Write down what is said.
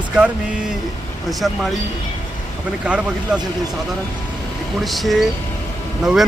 नमस्कार, मी प्रशांत माळी. आपण कार्ड बघितलं असेल, ते साधारण 1999.